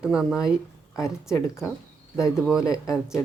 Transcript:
നന്നായി അരച്ചെടുക്കാം. ഇതുപോലെ.